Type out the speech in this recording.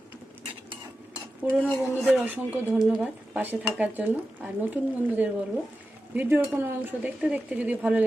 পুরনো বন্ধুদের অসংখ্য ধন্যবাদ পাশে থাকার জন্য। আর নতুন বন্ধুদের বলবো, ভিডিওর কোনো অংশ দেখতে দেখতে যদি ভালো